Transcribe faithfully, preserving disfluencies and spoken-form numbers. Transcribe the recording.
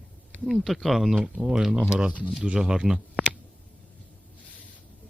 Ну, така воно, ой, воно гора дуже гарна.